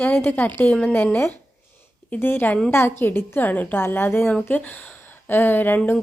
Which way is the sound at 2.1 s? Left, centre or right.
Left.